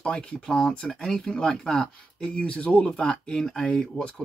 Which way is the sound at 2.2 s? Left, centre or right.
Left.